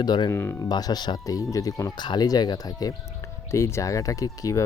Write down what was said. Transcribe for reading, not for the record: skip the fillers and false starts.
ধরেন বাসার সাথেই যদি কোনো খালি জায়গা থাকে, তো এই জায়গাটাকে কীভাবে